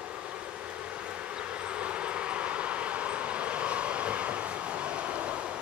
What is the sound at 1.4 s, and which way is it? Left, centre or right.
Vehicle, right.